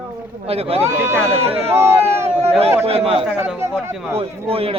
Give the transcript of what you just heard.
ওই দেখো, এই দেখো। কট্টি মাছ টাকা দেবো, কট্টি মাছ। কই এটা?